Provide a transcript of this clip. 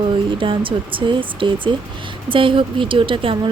ওই ডান্স হচ্ছে স্টেজে। যাই হোক, ভিডিওটা কেমন।